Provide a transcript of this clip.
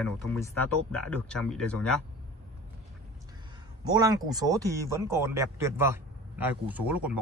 Nổ thông minh start stop đã được trang bị đây rồi nhá. Vô lăng củ số thì vẫn còn đẹp tuyệt vời. Đây, củ số nó còn.